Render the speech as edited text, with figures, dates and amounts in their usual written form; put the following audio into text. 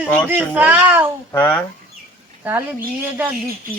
যদি চাও হ্যাঁ তাহলে বিয়েটা দিতি।